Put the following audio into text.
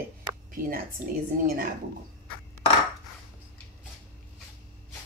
Peanut no, yɛdze ne nyinaa abogu.